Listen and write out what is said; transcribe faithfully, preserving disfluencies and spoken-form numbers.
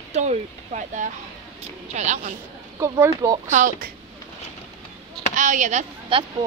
Dope right there. Try that one. Got Roblox. Hulk. Oh yeah, that's that's boring.